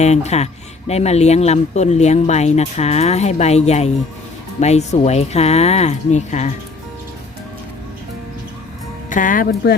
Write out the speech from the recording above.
งค่ะ ได้มาเลี้ยงลำต้นเลี้ยงใบนะคะ ให้ใบใหญ่ ใบสวยค่ะ นี่ค่ะ ค่ะเพื่อนๆ